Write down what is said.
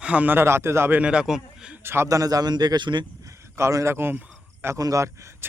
আপনারা রাতে যাবেন এরকম সাবধানে যাবেন দেখে শুনে, কারণ এরকম এখনকার।